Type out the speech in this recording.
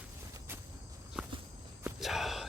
자,